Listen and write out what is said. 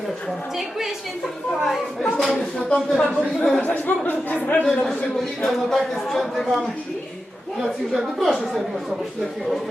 Dziękuję, święty Mikołaju. Tam jeszcze, tam też jeszcze idę, też jeszcze tu idę, no takie sprzęty mam. Racji urzędu. Proszę sobie wylosować jakiegoś.